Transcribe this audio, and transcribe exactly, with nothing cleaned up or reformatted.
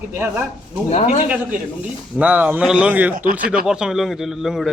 দেখা যা লুঙ্গি গেছো কি রে লুঙ্গি? না, আপনার লুঙ্গি তুলছি তো প্রথমে, লুঙ্গি তুলে লুঙ্গি।